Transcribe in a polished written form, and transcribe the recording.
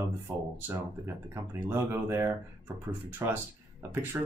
The fold. So they've got the company logo there for proof and trust, a picture.